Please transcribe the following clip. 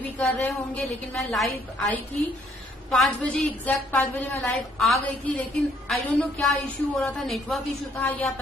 भी कर रहे होंगे, लेकिन मैं लाइव आई थी 5 बजे, एग्जैक्ट 5 बजे मैं लाइव आ गई थी, लेकिन I don't know क्या इश्यू हो रहा था, नेटवर्क इश्यू था या।